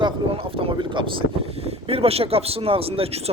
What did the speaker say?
Daxil olan avtomobil qapısı. Birbaşa qapısının ağzında 2-3.